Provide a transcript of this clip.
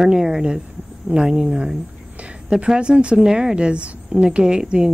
Or narrative, 99. The presence of narratives negate the